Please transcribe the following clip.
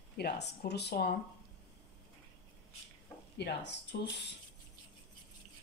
Biraz kuru soğan, biraz tuz.